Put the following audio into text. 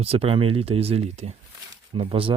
Це прямо еліта із еліти. На базарі.